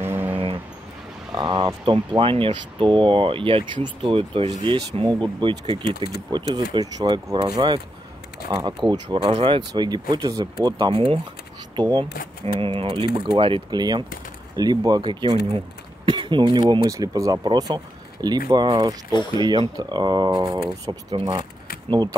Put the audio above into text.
В том плане, что я чувствую, то здесь могут быть какие-то гипотезы, то есть человек выражает, коуч выражает свои гипотезы по тому, что либо говорит клиент, либо какие у него мысли по запросу, либо что клиент, собственно, ну, вот.